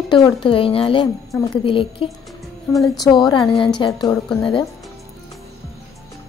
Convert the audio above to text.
ഇട്ട് കൊടുത്തു കഴിഞ്ഞാൽ നമുക്കിതിലേക്ക് നമ്മൾ ചോറാണ് ഞാൻ ചേർത്ത് കൊടുക്കുന്നത്.